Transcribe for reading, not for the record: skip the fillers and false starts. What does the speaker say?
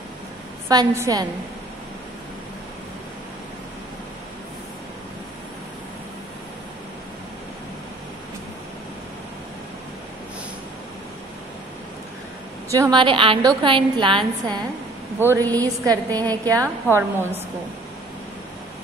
Function. जो हमारे endocrine glands हैं वो रिलीज करते हैं क्या? हॉर्मोन्स को।